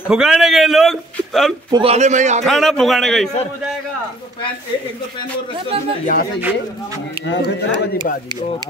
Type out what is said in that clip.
फुगाने गए लोग, अब फुगाने में ही खाना फुगाने गई। यहाँ से ये।